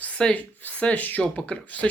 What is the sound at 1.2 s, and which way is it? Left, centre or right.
Speech, left.